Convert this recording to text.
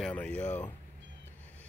Channel, yo.